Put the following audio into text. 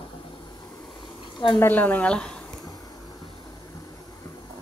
കണ്ടല്ലോ നിങ്ങൾ.